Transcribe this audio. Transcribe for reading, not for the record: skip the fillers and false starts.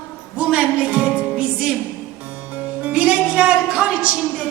Bu memleket bizim. Bilekler kan içinde.